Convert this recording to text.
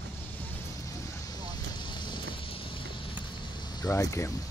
Dry chem.